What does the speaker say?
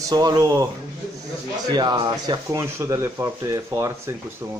Sassuolo sia conscio delle proprie forze in questo momento.